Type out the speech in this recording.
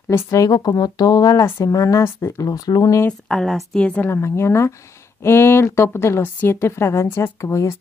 Les traigo como todas las semanas, los lunes a las 10 de la mañana, el top de los 7 fragancias que voy a